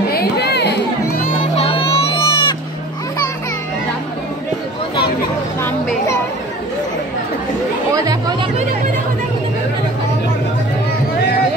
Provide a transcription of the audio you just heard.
এই যে নামবে। ও দেখো দেখো দেখো দেখো দেখো।